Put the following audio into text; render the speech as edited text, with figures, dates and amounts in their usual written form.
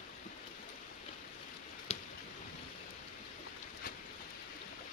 (no speech)